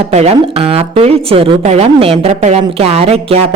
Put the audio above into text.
പഴം, ആപ്പിൾ, ചെറുപഴം, നേന്ത്രപ്പഴം, കാരക്ക,